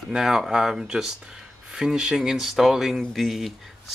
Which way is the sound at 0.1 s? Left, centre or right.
Centre.